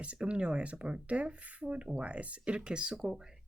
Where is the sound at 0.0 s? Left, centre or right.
Right.